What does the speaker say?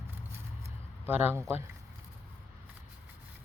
Parang kwan.